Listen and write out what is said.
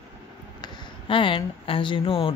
And as you know,